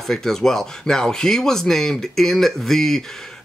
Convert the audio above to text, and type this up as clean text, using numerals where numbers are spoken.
As well. Now, he was named in the